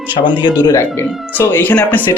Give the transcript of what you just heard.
সাবান থেকে দূরে রাখবেন। সো এইখানে আপনি সেট